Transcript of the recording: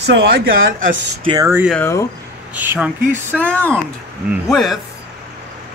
So I got a stereo chunky sound with